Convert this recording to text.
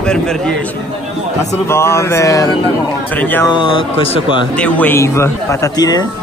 Per 10. Bomber. Prendiamo questo qua, The Wave. Patatine.